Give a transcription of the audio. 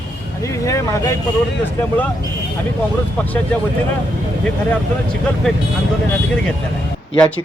आणि हे महागाई परवडत नसल्यामुळं आम्ही काँग्रेस पक्षाच्या वतीनं हे खऱ्या अर्थानं चिखलफेक आंदोलन या ठिकाणी घेतलेलं आहे. या.